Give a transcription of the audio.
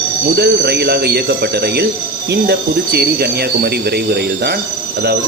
முதல் ரயிலாக இயக்கப்பட்ட ரயில் இந்த புதுச்சேரி கன்னியாகுமரி விரைவு ரயில் தான். அதாவது